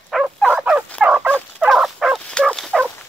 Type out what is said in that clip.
(no speech)